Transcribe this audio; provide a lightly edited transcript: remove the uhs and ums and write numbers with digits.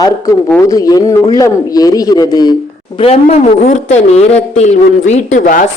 பார்க்கும்போது என் உள்ளம் எரிகிறது. பிரம்ம முகூர்த்த நேரத்தில் உன் வீட்டு வாச.